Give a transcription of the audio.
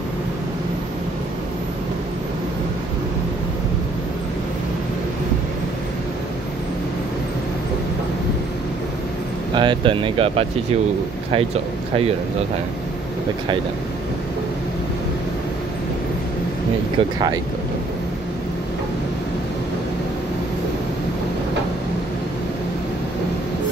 来等那个8775开走开远的时候才会开的，因为一个卡一个的。